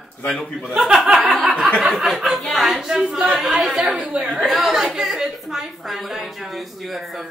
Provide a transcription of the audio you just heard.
Cuz I know people that Yeah, she's got eyes everywhere. No, like if it's my friend, I know who Introduced you at some.